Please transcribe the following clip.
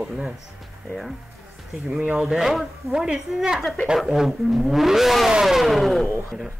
Holding this. Yeah. Taking me all day. Oh, what is that? Oh, whoa!